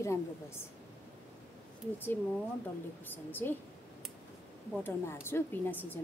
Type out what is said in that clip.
राम्रो भएछ। यो चाहिँ म डल्ले खुर्सानी चाहिँ बोतलमा हाल्छु बिना सिजन।